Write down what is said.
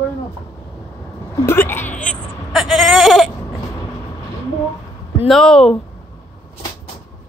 No.